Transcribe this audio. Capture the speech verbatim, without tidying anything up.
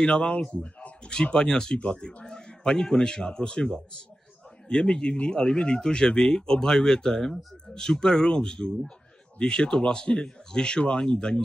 Na válku, případně na svý platy. Paní Konečná, prosím vás, je mi divný, ale je mi líto, že vy obhajujete superhrubou mzdu, když je to vlastně zvyšování daní.